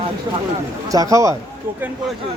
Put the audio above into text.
চা খাওয়ার টোকেন করেছে।